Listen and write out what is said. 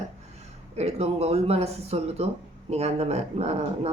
எடுக்கணும். உங்கள் உள் மனசு சொல்லுதோ நீங்கள் அந்த.